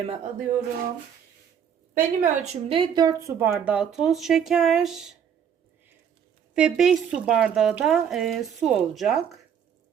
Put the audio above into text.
Alıyorum. Benim ölçümde 4 su bardağı toz şeker ve 5 su bardağı da su olacak.